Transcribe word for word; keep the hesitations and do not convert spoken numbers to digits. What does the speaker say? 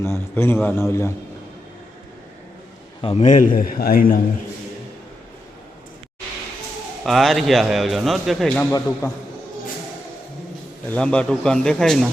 ભીણવાના ઓલા આ મેલ હે, આઈના મેલ. આ રહ્યા હે ઓલા ન દેખાય લાંબા ટૂંકા, લાંબા ટૂંકા દેખાય ને.